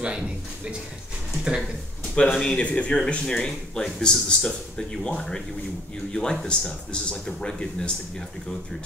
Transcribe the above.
Raining. Don't get. But I mean, if you're a missionary, like this is the stuff that you want, right? You like this stuff. This is like the ruggedness that you have to go through.